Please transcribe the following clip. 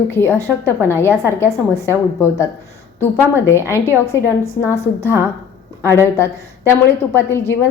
दुखी, अशक्तपणा यासारख्या समस्या उद्भवतात. तुपामध्ये अँटीऑक्सिडंट्सना सुद्धा आढळतात. त्यामुळे तुपातील जीवन.